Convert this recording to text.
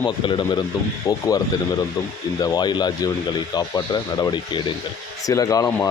பொதுமக்களிடமிருந்தும் போக்குவரத்திடமிருந்தும் இந்த வாயில்லா ஜீவன்களை காப்பாற்ற நடவடிக்கை எடுங்கள். சில காலமாக.